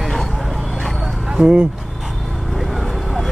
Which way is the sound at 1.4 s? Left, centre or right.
Right.